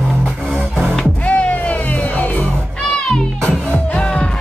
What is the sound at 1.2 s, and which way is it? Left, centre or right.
Music, left.